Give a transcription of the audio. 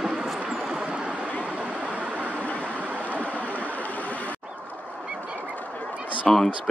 Song.